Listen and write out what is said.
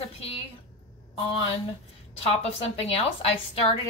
Recipe on top of something else. I started